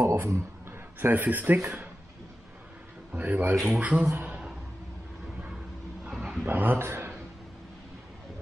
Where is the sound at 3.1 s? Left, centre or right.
Right.